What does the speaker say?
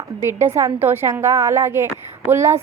బిడ్డ సంతోషంగా అలాగే ఉల్లాస.